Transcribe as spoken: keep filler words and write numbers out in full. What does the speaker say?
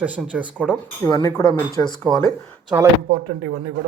చేసుకోవడం, ఇవన్నీ కూడా మీరు చేసుకోవాలి. చాలా ఇంపార్టెంట్ ఇవన్నీ కూడా.